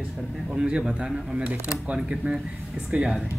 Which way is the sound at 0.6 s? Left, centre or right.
Centre.